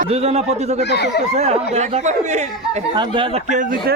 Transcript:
দুজনে প্রতিযোগিতা চলতেছে, এখন দেখা যাক কে জিতে।